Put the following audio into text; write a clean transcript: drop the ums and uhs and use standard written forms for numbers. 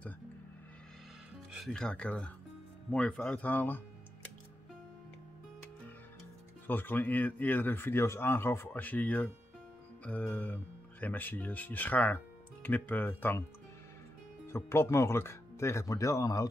Dus die ga ik er mooi even uithalen. Zoals ik al in eerdere video's aangaf, als je je geen mesje, je schaar, je kniptang zo plat mogelijk tegen het model aanhoudt,